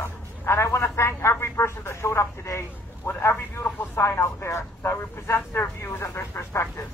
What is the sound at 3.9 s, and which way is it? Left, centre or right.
A man's voice, left.